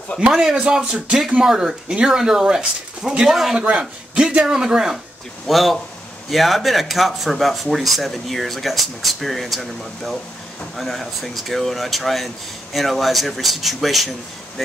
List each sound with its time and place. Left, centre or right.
0.4 s speech: centre
3.5 s speech: centre
5.5 s speech: centre